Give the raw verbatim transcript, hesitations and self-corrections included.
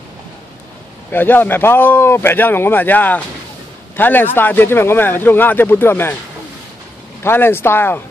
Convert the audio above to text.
别叫买跑，别叫我买家，Thailand style 的这边我们就俺这不对咩？Thailand style。